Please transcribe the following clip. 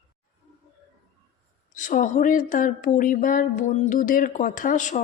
শহরের তার পরিবার, বন্ধুদের কথা।